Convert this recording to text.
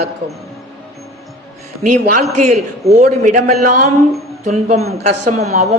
நீ வாழ்க்கையில் ஓடும் இடமெல்லாம் துன்பமும் கஷ்டமும்.